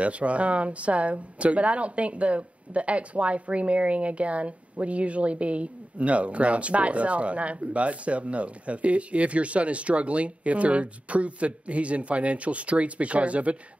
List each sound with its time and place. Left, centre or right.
0.0 s speech: right